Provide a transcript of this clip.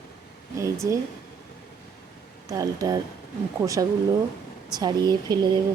এই যে তালটার খোসাগুলো ছাড়িয়ে ফেলে দেবো।